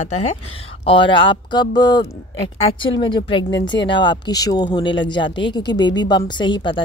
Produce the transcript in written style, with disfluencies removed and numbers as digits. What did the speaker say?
आता है और आप कब एक्चुअल में जो प्रेगनेंसी है ना वो आपकी शो होने लग जाती है, क्योंकि बेबी बम्प से ही पता।